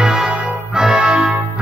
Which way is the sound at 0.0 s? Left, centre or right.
Centre.